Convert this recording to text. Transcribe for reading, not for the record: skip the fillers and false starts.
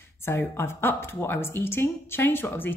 So I've upped what I was eating, changed what I was eating.